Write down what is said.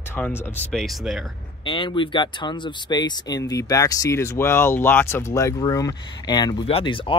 Tons of space there. And we've got tons of space in the back seat as well, lots of leg room, and we've got these